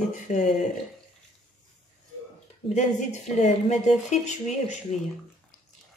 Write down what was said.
نبدا نزيد في الماء دافي بشوية بشوية.